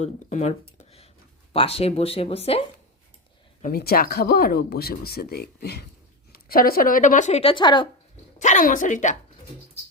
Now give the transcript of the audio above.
আমার পাশে বসে বসে আমি চা খাবো আর ও বসে বসে দেখবে। সরো সরো, এটা মশারিটা ছাড়ো, ছাড়ো মশারিটা।